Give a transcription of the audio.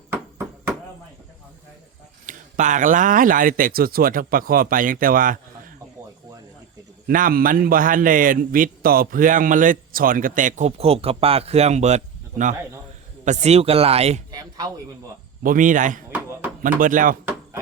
ปลาก็หลายหลาย แตกสวดๆ ทั้งปลาค่อปลาหยัง แต่ว่า เขาปล่อยควายเลยไปดู น้ำมันบ่ทันได้วิดต่อเฟือง มันเลยสอนกระแตกโคบๆ เข้าป่าเครื่องเบิดเนาะ ปลาซิวก็หลาย แถมเทาอีกแม่นบ่ บ่มีใด บ่มีบ่ มันเบิดแล้ว